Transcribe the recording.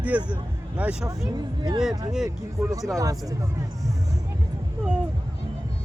দিয়েছে না, সব ভেঙে ঠেঙে কি করেছিল আর আছে।